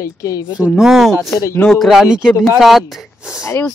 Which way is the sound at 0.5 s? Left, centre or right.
Centre.